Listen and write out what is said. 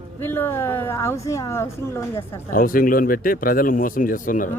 వీళ్ళు housing loan చేస్తారు sir. Housing loan పెట్టి ప్రజలను మోసం చేస్తున్నారు.